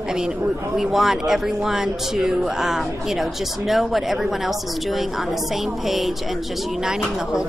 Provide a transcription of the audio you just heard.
I mean, we want everyone to, just know what everyone else is doing on the same page and just uniting the whole